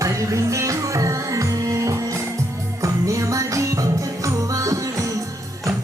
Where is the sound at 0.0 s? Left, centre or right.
Right.